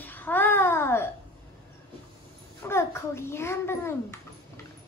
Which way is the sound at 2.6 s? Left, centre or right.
Centre.